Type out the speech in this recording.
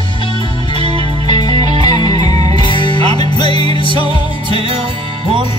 Bobby played his hometown one.